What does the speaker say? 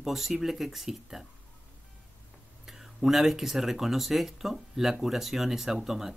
Imposible que exista. Una vez que se reconoce esto, la curación es automática.